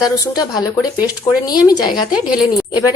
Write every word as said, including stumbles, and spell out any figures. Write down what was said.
আদা রসুনটা ভালো করে পেস্ট করে নিয়ে আমি জায়গাতে ঢেলে নিই। এবারে।